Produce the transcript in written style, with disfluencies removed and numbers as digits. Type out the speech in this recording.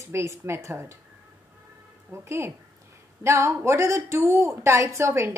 Based method. Okay. Now, what are the two types of